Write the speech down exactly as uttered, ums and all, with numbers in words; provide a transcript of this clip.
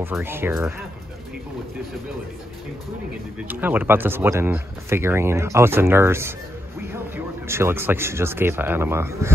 Over here. Oh, what about this wooden figurine? Oh, it's a nurse. She looks like she just gave an enema.